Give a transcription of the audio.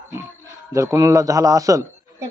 जर कोणाला झाला असेल.